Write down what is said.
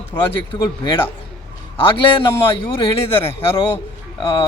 ಪ್ರಾಜೆಕ್ಟ್ಗಳು ಬೇಡ. ಆಗಲೇ ನಮ್ಮ ಇವರು ಹೇಳಿದ್ದಾರೆ, ಯಾರೋ.